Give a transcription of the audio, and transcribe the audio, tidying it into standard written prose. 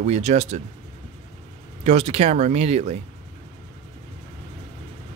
We adjusted. Goes to camera immediately.